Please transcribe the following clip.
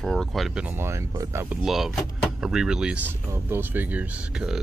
For quite a bit online, but I would love a re-release of those figures because